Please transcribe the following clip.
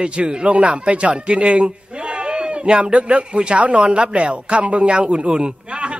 ได้ชื่อ ลงน้ำไปช้อนกินเอง ยามดึกๆ ผู้สาวนอนหลับแล้ว คำเบิ่งอย่างอุ่นๆ